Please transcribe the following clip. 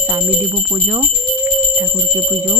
আমি দেবো পুজো, ঠাকুরকে পুজো।